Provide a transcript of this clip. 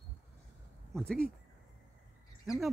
Come on, Ziggy. Yum, yum.